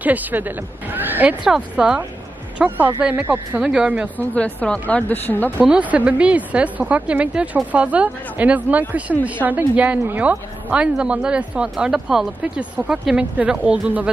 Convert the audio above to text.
Keşfedelim. Etrafta çok fazla yemek opsiyonu görmüyorsunuz restoranlar dışında. Bunun sebebi ise sokak yemekleri çok fazla, en azından kışın dışarıda yenmiyor. Aynı zamanda restoranlarda pahalı. Peki sokak yemekleri olduğunda ve